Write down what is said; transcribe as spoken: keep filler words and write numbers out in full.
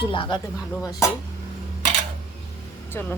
লাগাতে ভালোবাসি। চলো।